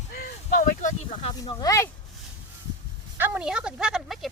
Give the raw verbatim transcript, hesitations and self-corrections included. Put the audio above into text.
เว้าไว้ทั่วทีมเหรอค่ะพี่น้องเอ้ย เอามื้อนี้เฮาก็สิพากันมาเก็บ